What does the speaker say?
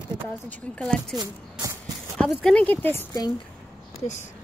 The dolls that you can collect too. I was gonna get this thing, this.